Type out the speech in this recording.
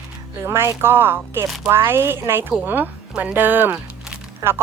หรือไม่ก็เก็บไว้ในถุงเหมือนเดิม แล้ว